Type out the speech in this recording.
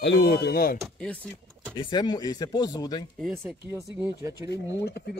Olha o outro, Honório. Esse é posudo, hein? Esse aqui é o seguinte, já tirei muito filho.